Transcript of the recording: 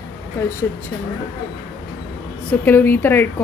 ಕಳಶದ ಚೆಂಬು. So ಕೆಲವರು ಈ ಥರ.